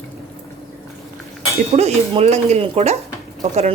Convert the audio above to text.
ఇప్పుడు ఈ ముల్లంగిలను కూడా ఒక 2